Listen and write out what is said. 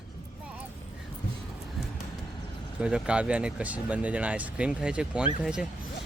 તો જો કાવ્ય અને કશિશ બંને જણા આઈસ્ક્રીમ ખાય છે. કોણ ખાય છે?